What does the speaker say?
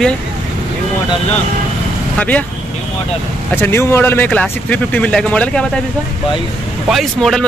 New model ना? हाँ भैया, न्यू मॉडल है। अच्छा, न्यू मॉडल में क्लासिक 350 मिल जाएगा। मॉडल क्या बताया इसका? 22 मॉडल में।